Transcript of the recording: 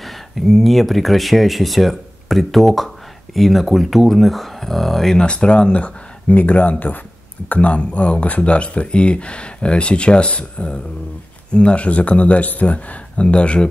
Не прекращающийся приток инокультурных, иностранных мигрантов к нам в государство. И сейчас наше законодательство даже